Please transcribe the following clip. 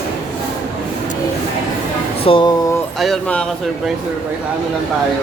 So, ayun mga ka-surprise, surprise, ano lang tayo.